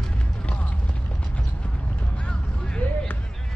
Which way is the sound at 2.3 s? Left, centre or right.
Centre.